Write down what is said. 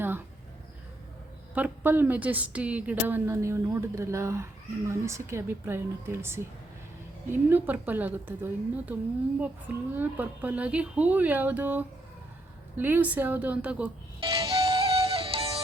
Purple majesty ಗಿಡವನ್ನು ನೀವು ನೋಡಿದ್ರಲ್ಲ, ನಿಮ್ಮ ಅನಿಸಿಕೆ ಅಭಿಪ್ರಾಯವನ್ನು ತಿಳಿಸಿ. ಇನ್ನೂ ಪರ್ಪಲ್ ಆಗುತ್ತದು, ಇನ್ನೂ ತುಂಬ ಫುಲ್ ಪರ್ಪಲ್ ಆಗಿ ಹೂವು ಯಾವುದು, ಲೀವ್ಸ್ ಯಾವುದು ಅಂತ.